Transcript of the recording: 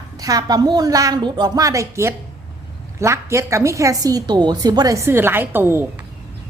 ถ้าประมูลล่างหลุดออกมาได้เก็ต ลักเก็ตก็มีแค่4ตัวสิบ่ได้ซื้อหลายตัว